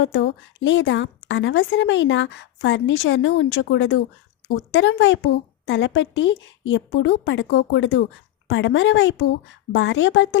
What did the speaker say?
లేదా అనవసరమైన ఫర్నిచర్ను ఉంచకూడదు. ఉత్తరం వైపు తలపెట్టి ఎప్పుడూ పడుకోకూడదు. పడమర వైపు భార్యాభర్తలు.